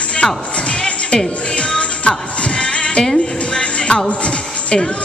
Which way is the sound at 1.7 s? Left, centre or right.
Left.